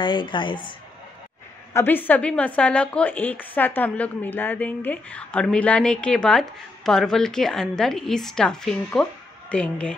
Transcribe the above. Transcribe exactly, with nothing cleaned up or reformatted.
है गाइस। अभी सभी मसाला को एक साथ हम लोग मिला देंगे और मिलाने के बाद परवल के अंदर इस स्टफिंग को देंगे।